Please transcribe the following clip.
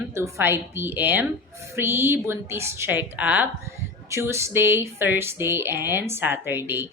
To 5 p.m. Free buntis check-up, Tuesday, Thursday, and Saturday.